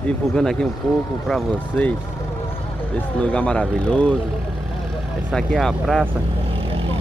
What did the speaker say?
Divulgando aqui um pouco para vocês desse lugar maravilhoso. Essa aqui é a praça.